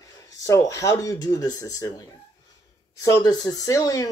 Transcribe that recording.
So how do you do the Sicilian? So the Sicilian